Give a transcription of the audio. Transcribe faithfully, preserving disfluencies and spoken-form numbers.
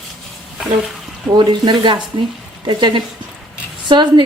Original घासणी, त्याच्याने सहज.